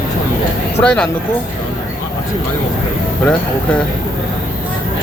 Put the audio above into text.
후라이는 안 넣고? 아침 많이 먹었어요. 그래? 오케이.